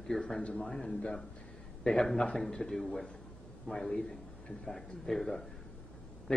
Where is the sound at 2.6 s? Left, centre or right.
Centre.